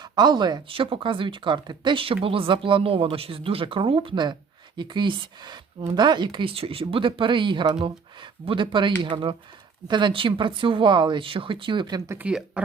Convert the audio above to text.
Але що показують карти? Те, що було заплановано щось дуже крупне, якийсь, да, якийсь, буде переіграно, буде переіграно. Те, над чим працювали, що хотіли прям таки.